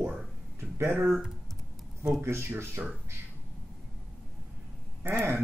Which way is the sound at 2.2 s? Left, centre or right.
Right.